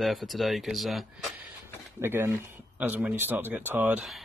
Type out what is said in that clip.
There for today, because again, as and when you start to get tired,